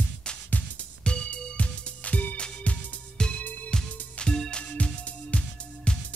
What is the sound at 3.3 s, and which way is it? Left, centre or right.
Music, left.